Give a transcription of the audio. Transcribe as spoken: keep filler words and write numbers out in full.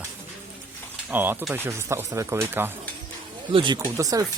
O, a tutaj się już usta- ustawia kolejka ludzików do selfie.